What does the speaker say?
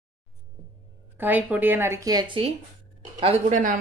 காய் பொடியாக நறுக்கியாச்சு. அது கூட நாம்.